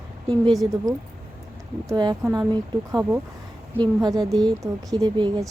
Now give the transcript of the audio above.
ডিম ভেজে দেবো। তো এখন আমি একটু খাবো ডিম ভাজা দিয়ে, তো খিদে পেয়ে গেছে।